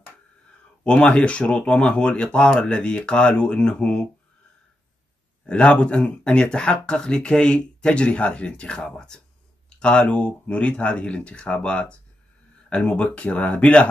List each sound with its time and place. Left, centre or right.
0.8 s speech: left
5.5 s speech: left